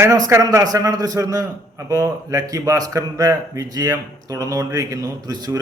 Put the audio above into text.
Hi നമസ്കാരം, ദാസനാണ് തൃശ്ശൂരിൽ നിന്ന്. അപ്പോൾ ലക്കി ഭാസ്കറിന്റെ വിജയം തുടർന്നുകൊണ്ടിരിക്കുന്നു. തൃശ്ശൂർ.